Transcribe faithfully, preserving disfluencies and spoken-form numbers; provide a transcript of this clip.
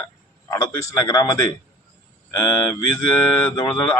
अडतीस नगरामध्ये अ, वीज जवळजवळ.